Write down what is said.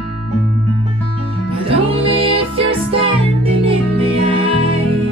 But only if you're standing in the eye.